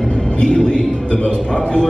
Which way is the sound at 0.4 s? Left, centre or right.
Left.